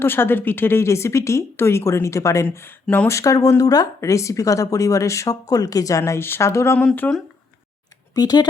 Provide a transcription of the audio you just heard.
স্বাদের পিঠের এই রেসিপিটি তৈরি করে নিতে পারেন। নমস্কার বন্ধুরা, রেসিপি কথা পরিবারের সকলকে জানাই সাদর আমন্ত্রণ। পিঠেটা।